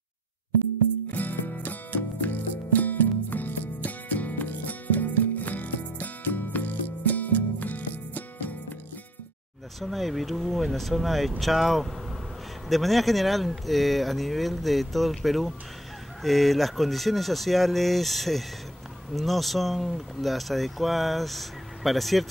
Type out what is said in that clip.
En la zona de Virú, en la zona de Chao, de manera general, a nivel de todo el Perú, las condiciones sociales no son las adecuadas para ciertos